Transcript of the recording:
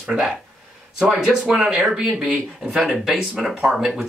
For that. So I just went on Airbnb and found a basement apartment with